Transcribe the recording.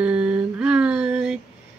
Hi!